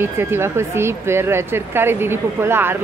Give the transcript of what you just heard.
Iniziativa così per cercare di ripopolarlo.